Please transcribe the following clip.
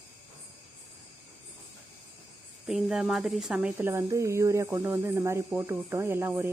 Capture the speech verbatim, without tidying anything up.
இப்போ இந்த மாதிரி சமயத்தில் வந்து யூரியா கொண்டு வந்து இந்த மாதிரி போட்டு விட்டோம். எல்லாம் ஒரே.